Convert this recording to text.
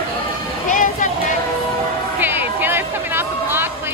Taylor's up next. Okay, Taylor's coming off the block.